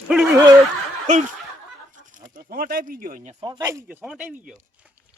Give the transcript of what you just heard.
હા તો સોંટ આવી ગયો અહીંયા, સોંટ આવી ગયો, સોંટ આવી ગયો.